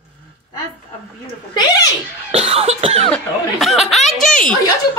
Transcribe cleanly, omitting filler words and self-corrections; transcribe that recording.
That's a beautiful Dee Dee! Angie!